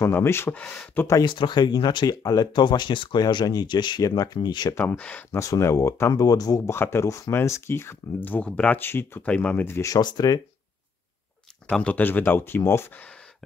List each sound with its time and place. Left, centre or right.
0.0 s speech: left
0.5 s speech: centre
1.2 s speech: left
4.9 s speech: centre
5.3 s speech: left
6.1 s speech: left
6.6 s speech: left
7.1 s speech: left
8.2 s speech: left
8.5 s speech: centre
8.7 s speech: left
9.2 s speech: centre
9.8 s speech: left
11.8 s speech: left